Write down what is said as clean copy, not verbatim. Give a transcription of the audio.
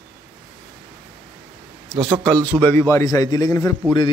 दोस्तों कल सुबह भी बारिश आई थी, लेकिन फिर पूरे दिन।